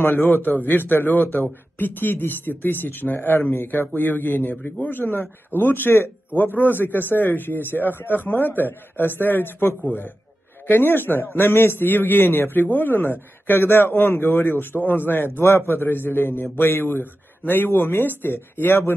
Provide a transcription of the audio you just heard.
Самолетов, вертолетов, 50-тысячной армии, как у Евгения Пригожина, лучше вопросы, касающиеся Ахмата, оставить в покое. Конечно, на месте Евгения Пригожина, когда он говорил, что он знает два подразделения боевых, на его месте я бы